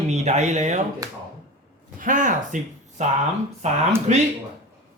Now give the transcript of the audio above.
มีไดแล้ว เกรดสอง 53 3คริ ตัว